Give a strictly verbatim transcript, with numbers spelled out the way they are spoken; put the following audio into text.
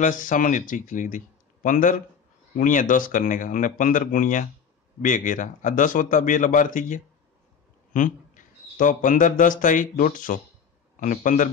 સામાન્ય ટ્રીક લીધી, પંદર ગુણ્યા દસ કરીને અને પંદર ગુણ્યા બે કર્યા. આ દસ વત્તા બે એટલે બાર થઈ ગયા. હમ તો પંદર દસ થાય દોઢસો અને પંદર.